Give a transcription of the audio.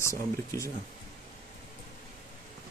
Sobra aqui já.